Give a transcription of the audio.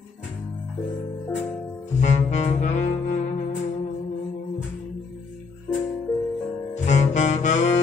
(no speech)